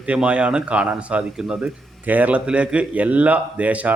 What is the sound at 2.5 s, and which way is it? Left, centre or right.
Speech, right.